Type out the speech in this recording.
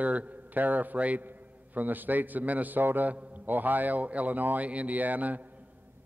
Tariff rate from the states of Minnesota, Ohio, Illinois, Indiana,